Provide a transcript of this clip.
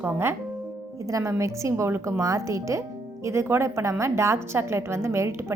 இது நம்ம மிக்சிங் பவுலுக்கு மாற்றிட்டு இது கூட இப்போ நம்ம டார்க் சாக்லேட் வந்து மெல்ட் பண்ணி.